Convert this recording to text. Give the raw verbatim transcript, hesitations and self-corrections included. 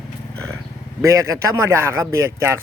เบรกก็ธรรมดาครับเบรกจาก